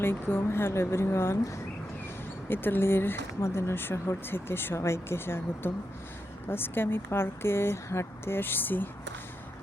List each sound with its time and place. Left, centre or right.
0.0 s speech: left